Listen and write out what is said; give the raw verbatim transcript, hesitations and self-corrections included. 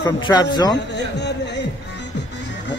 From Trabzon.